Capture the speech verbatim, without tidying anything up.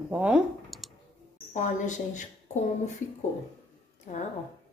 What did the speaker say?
Bom? Olha, gente, como ficou, tá? Ó.